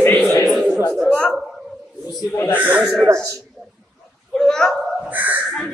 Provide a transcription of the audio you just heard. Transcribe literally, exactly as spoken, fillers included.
これは？これは？